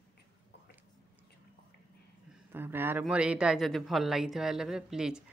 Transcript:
ତାପରେ ଆର୍ ମୋର୍ ଏଇଟା ଯଦି ଭଲ୍ ଲାଗିଥିବା ହେଲେ ପ୍ଲିଜ୍।